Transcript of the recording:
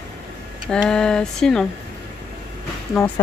Sinon, non, ça.